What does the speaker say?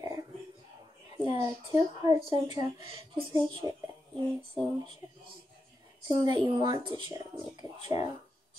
The two cards don't show, just make sure that your thing shows. Thing that you want to show, make it show.